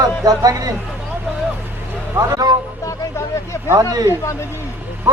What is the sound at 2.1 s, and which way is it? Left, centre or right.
Speech, right.